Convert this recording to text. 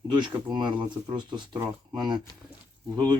Дочка померла, це просто страх. У мене в голові.